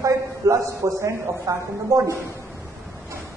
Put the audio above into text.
25+% of fat in the body.